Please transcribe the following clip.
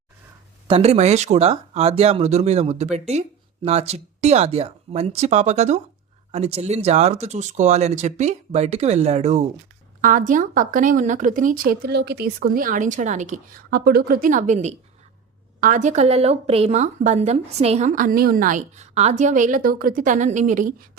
తండ్రి మహేష్ కూడా ఆద్య మృదురు మీద ముద్దు పెట్టి, నా చిట్టి ఆద్య మంచి పాప కదూ అని చెల్లిని జాగ్రత్త చూసుకోవాలి అని చెప్పి బయటికి వెళ్ళాడు. ఆద్య పక్కనే ఉన్న కృతిని చేతుల్లోకి తీసుకుంది ఆడించడానికి. అప్పుడు కృతి నవ్వింది. ఆద్య కళ్ళల్లో ప్రేమ, బంధం, స్నేహం అన్నీ ఉన్నాయి. ఆద్య వేళ్లతో కృతి తన నిమిరి.